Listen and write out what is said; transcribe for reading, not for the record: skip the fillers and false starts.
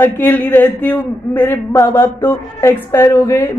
अकेली रहती हूँ, मेरे माँ बाप तो एक्सपायर हो गए।